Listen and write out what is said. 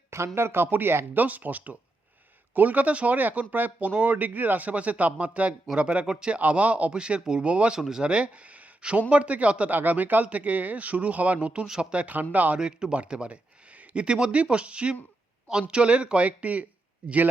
ঠান্ডার কাপড়ই একদম স্পষ্ট। কলকাতা শহরে এখন প্রায় 15 ডিগ্রির আশেপাশে তাপমাত্রা ঘোরাফেরা করছে। আবহাওয়া অফিসের পূর্বাভাস অনুসারে সোমবার থেকে অর্থাৎ আগামীকাল থেকে শুরু হওয়া নতুন সপ্তাহে ঠান্ডা আরও একটু বাড়তে পারে। ইতিমধ্যেই পশ্চিম অঞ্চলের কয়েকটি জেলা।